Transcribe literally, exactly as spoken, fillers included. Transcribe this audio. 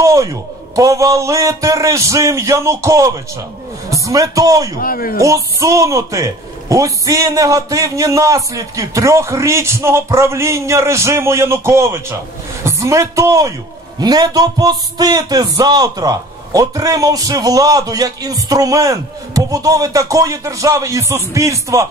Метою повалити режим Януковича, з метою усунути усі негативні наслідки трьохрічного правління режиму Януковича, з метою не допустити завтра, отримавши владу як інструмент побудови такої держави і суспільства.